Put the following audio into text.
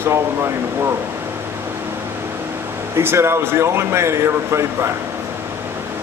All the money in the world. He said I was the only man he ever paid back.